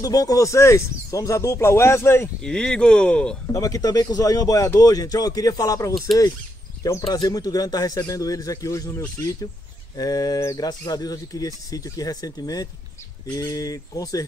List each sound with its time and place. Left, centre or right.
0.0 s speech: left
2.4 s speech: centre
3.5 s speech: left